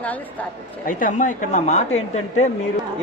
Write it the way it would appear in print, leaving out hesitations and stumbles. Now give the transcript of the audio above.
స్థాపించారు. అయితే అమ్మ ఇక్కడ నా మాట ఏంటంటే మీరు.